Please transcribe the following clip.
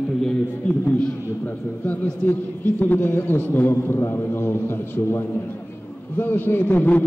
Сприяє підвищенню працездатності, відповідає основам правильного харчування. Залишайте.